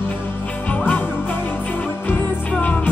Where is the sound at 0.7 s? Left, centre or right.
Left.